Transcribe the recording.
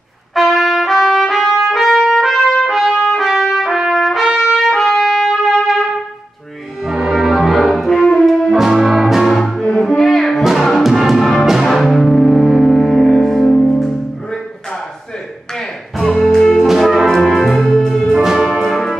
3, 5, 6, and 1.